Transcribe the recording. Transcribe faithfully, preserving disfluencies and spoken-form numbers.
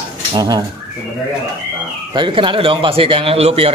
Aha. Sebenarnya nggak stuck. Tapi kan ada dong pasti yang lu.